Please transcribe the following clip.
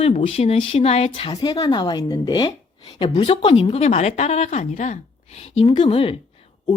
모시는 신하의 자세가 나와 있는데, 야, 무조건 임금의 말에 따라라가 아니라 임금을